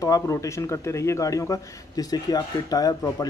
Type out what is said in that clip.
तो आप रोटेशन करते रहिए गाड़ियों का, जिससे कि आपके टायर प्रॉपर।